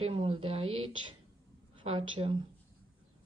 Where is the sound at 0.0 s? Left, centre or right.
Right.